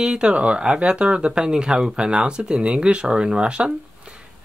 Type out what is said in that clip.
Or Aviator, depending how you pronounce it in English or in Russian.